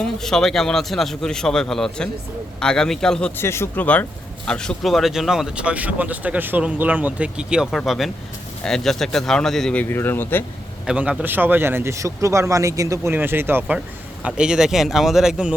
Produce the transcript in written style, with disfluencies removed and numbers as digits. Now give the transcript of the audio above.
সবাই কেমন আছেন? আশা করি সবাই ভালো আছেন। আগামীকাল হচ্ছে শুক্রবার, আর শুক্রবারের জন্য আমাদের 650 টাকার শোরুমগুলোর মধ্যে কী কী অফার পাবেন জাস্ট একটা ধারণা দিয়ে দেবো এই ভিডিওটার মধ্যে। এবং আপনারা সবাই জানেন যে শুক্রবার মানেই কিন্তু পূর্ণিমা শাড়িতে অফার। আর এই যে দেখেন আমাদের একদম।